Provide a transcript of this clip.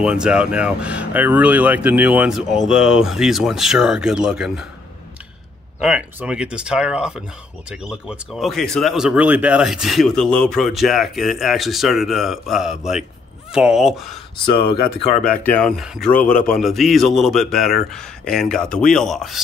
Ones out now. I really like the new ones, although these ones sure are good looking. All right, so I'm gonna get this tire off and we'll take a look at what's going on. Okay, so that was a really bad idea with the LoPro jack. It actually started to like fall. So got the car back down, drove it up onto these a little bit better, and got the wheel off.